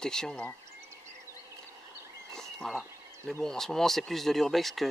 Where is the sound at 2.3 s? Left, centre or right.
Centre.